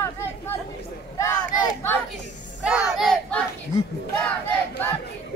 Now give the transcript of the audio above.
Franek Marki! Franek Marki! Franek Marki!